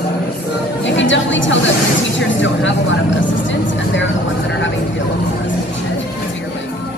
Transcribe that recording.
You can definitely tell that the teachers don't have a lot of assistants, and they're the ones that are having to deal with all this bullshit. So you're like,